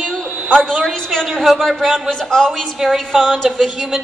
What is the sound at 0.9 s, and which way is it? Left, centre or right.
A woman's voice, centre.